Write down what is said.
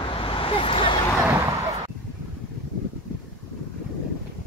Let's.